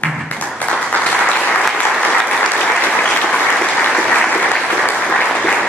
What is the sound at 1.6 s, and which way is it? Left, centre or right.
Applause, centre.